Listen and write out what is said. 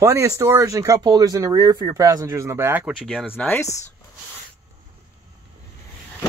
Plenty of storage and cup holders in the rear for your passengers in the back, which again is nice.